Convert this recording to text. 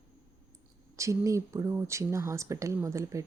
చిన్ని ఇప్పుడు ఓ చిన్న హాస్పిటల్ మొదలుపెట్టింది.